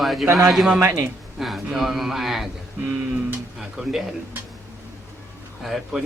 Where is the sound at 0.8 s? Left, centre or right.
Right.